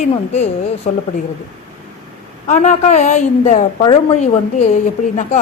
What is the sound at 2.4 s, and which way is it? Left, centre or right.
A woman's voice, left.